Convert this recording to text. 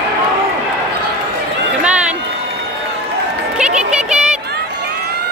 Come on. Kick it, kick it!